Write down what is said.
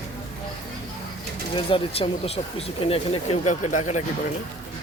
যে যার ইচ্ছা মতো সব কিছু কিনে, এখানে কেউ কাউকে ডাকাডাকি করে না।